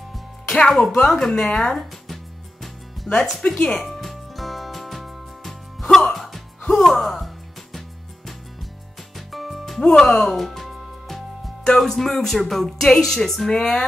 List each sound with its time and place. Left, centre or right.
0.5 s speech: centre
1.0 s speech: centre
3.1 s speech: centre
3.8 s music: centre
6.8 s speech: centre
9.1 s music: centre
9.8 s music: centre
11.7 s speech: centre